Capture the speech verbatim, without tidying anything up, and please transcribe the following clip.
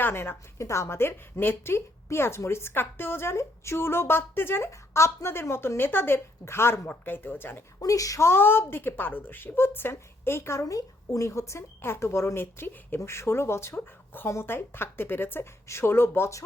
জানে না। কিন্তু আমাদের নেত্রী পেঁয়াজ মরিচ কাটতেও জানে, চুলও বাঁধতে জানে, আপনাদের মতো নেতাদের ঘাড় মটকাইতেও জানে। উনি সব দিকে পারদর্শী, বুঝছেন? এই কারণেই উনি হচ্ছেন এত বড় নেত্রী এবং ষোলো বছর ক্ষমতায় থাকতে পেরেছে, ষোলো বছর।